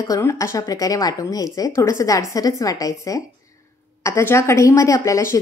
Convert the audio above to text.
करून अशा प्रकारे वाटून घ्यायचं आहे. थोडंसं जाडसरच वाटायचं आहे. आता ज्या कढईमध्ये आपल्याला